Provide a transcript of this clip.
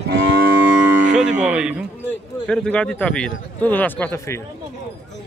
Show de bola aí, viu? Feira do Gado de Itabira, todas as quarta-feiras.